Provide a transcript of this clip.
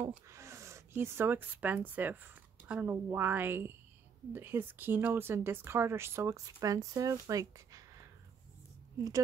He's so expensive. I don't know why his Kinos and discard are so expensive. Like, he